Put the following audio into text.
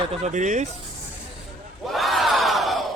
Ito sa bilis.